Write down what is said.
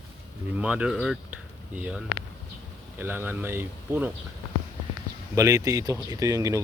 Ni Mother Earth. Yan. Kailangan may puno. Baliti ito. Ito yung